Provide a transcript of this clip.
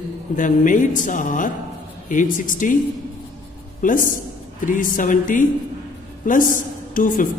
The maids are 860 plus 370 plus 250.